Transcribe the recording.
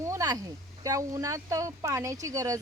ऊन आहे, त्या उन्हात पाण्याची गरज.